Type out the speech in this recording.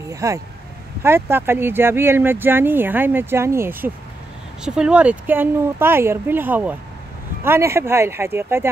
هاي الطاقة الإيجابية المجانية، هاي مجانية. شوف الورد كأنه طاير بالهواء. أنا أحب هاي الحديقة.